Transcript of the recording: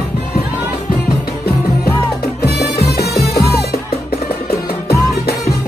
(no speech)